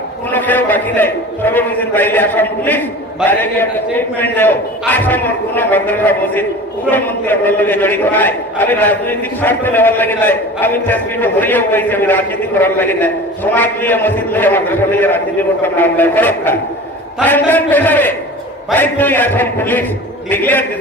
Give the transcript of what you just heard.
কোনো কেউ বাকি নাই। সবে কইছেন, তাইলে আসাম পুলিশ বাইরে গিয়ে একটা স্টেটমেন্ট দেও, আসামের কোনো মাদ্রাসা মসজিদ উগ্রপন্থী আপনার লগে জড়িত নাই। আমি রাজনৈতিক স্বার্থ নেওয়ার লাগি নাই, আমি প্রেস মিটে হরিয়াও পাইছি, আমি রাজনীতি করার লাগি নাই। সমাজ লইয়া, মসজিদ লইয়া, মাদ্রাসা লইয়া রাজনীতি করতাম না, আল্লাহ করক না। তার প্রেসারে বাধ্য হয়ে আসাম পুলিশ ডিক্লেয়ার।